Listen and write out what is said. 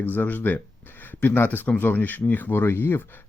Як завжди. Під натиском зовнішніх ворогів.